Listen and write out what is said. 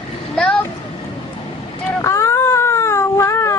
No. Oh, wow.